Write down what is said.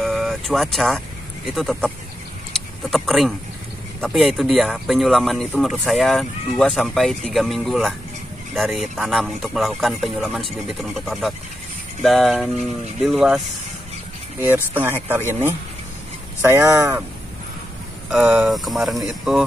Cuaca itu tetap kering. Tapi ya itu dia, penyulaman itu menurut saya 2-3 minggu lah dari tanam untuk melakukan penyulaman si bibit rumput odot. Dan di luas hampir setengah hektar ini saya kemarin itu